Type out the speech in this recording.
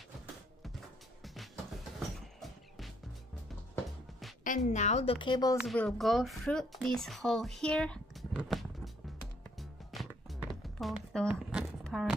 And now the cables will go through this hole here, both the power